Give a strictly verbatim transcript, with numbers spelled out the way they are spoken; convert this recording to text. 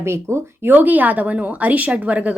ಬೇಕು. ಯೋಗಿಯಾದವನು ಅರಿಷಡ್ವರ್ಗಗಳನ್ನು.